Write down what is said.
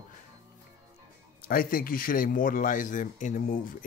I think you should immortalize him in the movie.